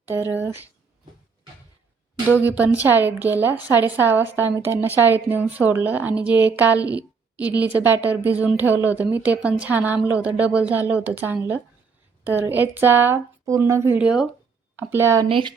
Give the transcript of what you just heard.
तर दोघी पण शाळेत गेल्या. 6:30 वाजता आम्ही त्यांना शाळेत नेऊन सोडलं. आणि जे काल इडलीचं बॅटर भिजवून ठेवलं होतं मी, ते पण छान आंबलं होतं, डबल झालं होतं चांगलं. तर याचा पूर्ण व्हिडिओ आपल्या नेक्स्ट.